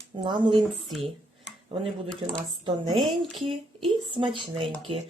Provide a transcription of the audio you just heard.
На млинці. Вони будуть у нас тоненькі і смачненькі.